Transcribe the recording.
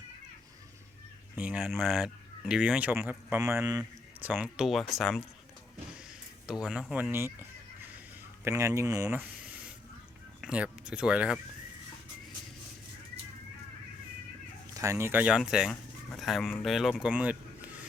มีงานมารีวิวให้ชมครับ ประมาณ 2 ตัว 3 ตัวเนาะวันนี้ เป็นงานยิงหนูเนาะ เนี่ยครับสวยๆเลยครับ ถ่ายนี้ก็ย้อนแสงมาถ่ายด้วยร่มก็มืด